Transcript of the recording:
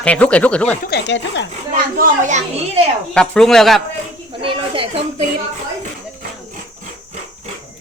แค่ทุกแค่ทุกแค่ทุก ทุกแก่แก่ทุกอ่ะ ด่างทองมาอย่างนี้แล้ว ครับปรุงแล้วครับ วันนี้เราใส่ส้มตีน